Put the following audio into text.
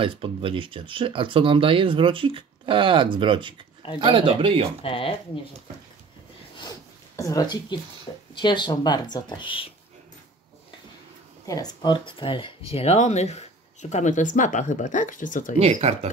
Jest pod 23, a co nam daje zwrocik? Tak, zwrocik. Ale dobry i on. Pewnie, że tak. Zwrociki cieszą bardzo też. Teraz portfel zielonych. Szukamy, to jest mapa chyba, tak? Czy co to jest? Nie, karta.